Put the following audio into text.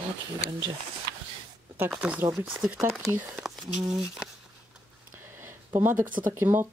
Łatwiej będzie tak to zrobić. Z tych takich pomadek, co takie